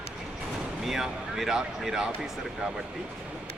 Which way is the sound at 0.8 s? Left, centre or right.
Centre.